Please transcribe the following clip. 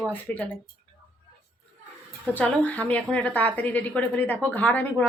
হসপিটালে। তো চলো আমি এখন এটা তাড়াতাড়ি রেডি করে ফেলি। দেখো ঘাড় আমি ঘোরা।